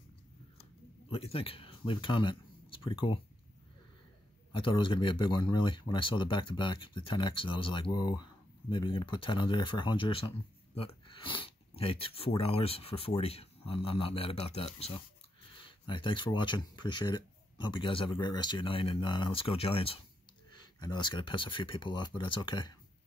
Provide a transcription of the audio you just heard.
What you think? Leave a comment. It's pretty cool. I thought it was going to be a big one, really. When I saw the back-to-back, the 10X, I was like, whoa, maybe I'm going to put 10 under there for 100 or something. But hey, $4 for 40. I'm not mad about that. So, all right, thanks for watching. Appreciate it. Hope you guys have a great rest of your night, and let's go Giants. I know that's going to piss a few people off, but that's okay.